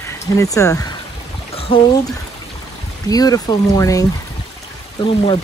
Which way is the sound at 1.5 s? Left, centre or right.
Centre.